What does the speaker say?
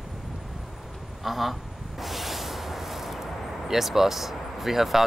Uh-huh. Yes, boss. We have found.